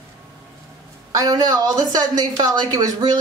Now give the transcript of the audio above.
I don't know, all of a sudden they felt like it was really